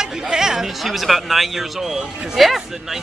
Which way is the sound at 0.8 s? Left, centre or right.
Centre.